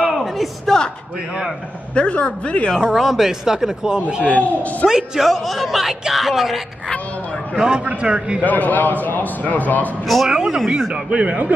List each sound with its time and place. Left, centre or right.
0.1 s a sound: centre
2.0 s a man's voice: left
2.8 s speech: centre
4.2 s a man's voice: left
4.8 s speech: centre
5.3 s speech: centre
7.5 s a man's voice: right
8.4 s a man's voice: left
10.0 s speech: centre
10.3 s a man's voice: centre
11.1 s speech: right